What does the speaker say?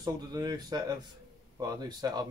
Ordered a new set of, well, a new set.